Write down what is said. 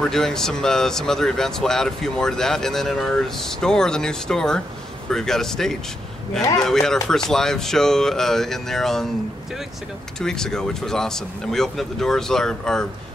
We're doing some other events. We'll add a few more to that. And then in our store, the new store, we've got a stage. And we had our first live show in there on 2 weeks ago. 2 weeks ago, which was awesome. And we opened up the doors. Our